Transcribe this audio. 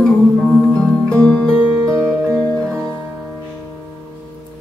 Òru.